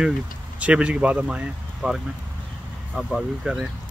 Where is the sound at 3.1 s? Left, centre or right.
Centre.